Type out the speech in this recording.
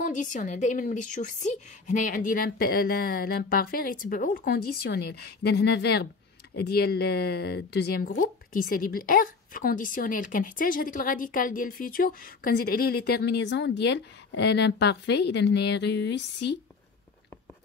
Conditionnel دائما ملي تشوف si هنايا عندي l'imparfait غيتبعوا ال conditionnel. إذا هنا verbe ديال deuxième groupe كيسالي بال r، في ال conditionnel كنحتاج هذيك ال radical ديال ال futur وكنزيد عليه les terminaisons ديال l'imparfait. إذا هنايا réussi.